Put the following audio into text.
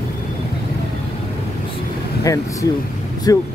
Hand shoe.